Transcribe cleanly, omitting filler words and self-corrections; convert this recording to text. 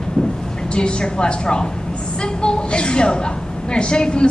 Reduce your cholesterol. Simple as yoga. I'm going to show you from the